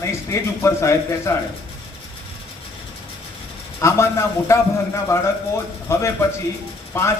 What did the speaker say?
Stage ઉપર સાહેબ બેસાડે. આમાંના મોટા ભાગના બાળકો હવે પછી 5.